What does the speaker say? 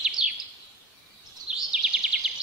(no speech)